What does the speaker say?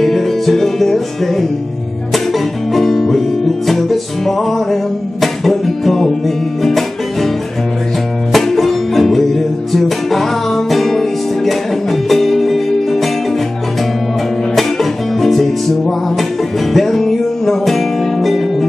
Waited till this day, waited till this morning when you called me. Waited till I'm wasted again. It takes a while, but then you know.